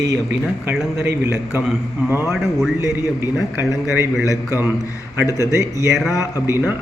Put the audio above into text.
அப்படின்னா கலங்கரை விளக்கம். மாட ஒள்ளெரி அப்படின்னா கலங்கரை விளக்கம். அடுத்தது எரா அப்படின்னா